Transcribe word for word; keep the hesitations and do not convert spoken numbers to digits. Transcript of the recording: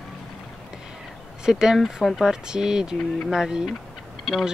Ces thèmes font partie de ma vie, dont